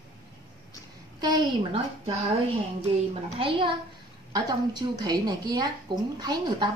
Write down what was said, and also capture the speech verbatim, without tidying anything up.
Cái mình nói trời ơi, hèn gì mình thấy á, ở trong siêu thị này kia cũng thấy người ta.